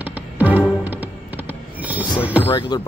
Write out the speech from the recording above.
It's just like your regular